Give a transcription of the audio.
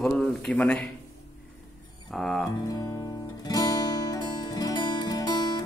হ'ল কি মানে।